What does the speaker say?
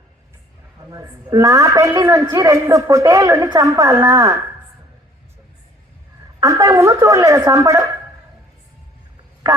నా పెళ్లి నుంచి 2 పొటేలుని చంపాలనా? అంతకు ముందు చూడలేదు చంపడం.